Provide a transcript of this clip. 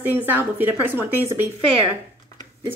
Things out with you. The person wants things to be fair. This